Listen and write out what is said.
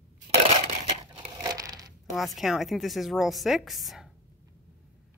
Last count, I think this is roll 6.